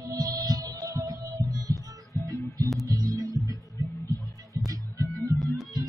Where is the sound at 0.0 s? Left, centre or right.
Right.